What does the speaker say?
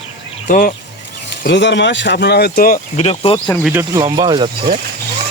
তো রোজার মাস, আপনারা হয়তো বিরক্ত হচ্ছেন, ভিডিওটি লম্বা হয়ে যাচ্ছে।